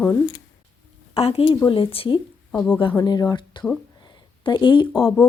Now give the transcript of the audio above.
আগেই বলেছি অবগাহনের অর্থ। তা এই।